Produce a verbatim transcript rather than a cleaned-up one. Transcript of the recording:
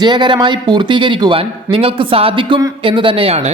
വിജയകരമായി പൂർത്തീകരിക്കുവാൻ നിങ്ങൾക്ക് സാധിക്കും എന്ന് തന്നെയാണ്.